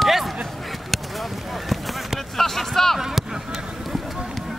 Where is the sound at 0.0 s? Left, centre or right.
Centre.